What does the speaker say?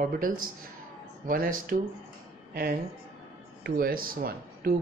Orbitals 1s2 and 2s1. Two.